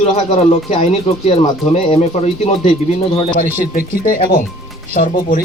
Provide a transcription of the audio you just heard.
সুরাহা করার লক্ষ্যে আইনি প্রক্রিয়ার মাধ্যমে এমএফআর ইতিমধ্যে বিভিন্ন ধরনের সুপারিশের প্রেক্ষিতে এবং সর্বোপরি।